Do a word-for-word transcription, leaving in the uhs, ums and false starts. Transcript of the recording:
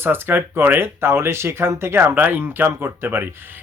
Subscribe করে, তাহলে সেখান থেকে আমরা ইনকাম করতে পারি।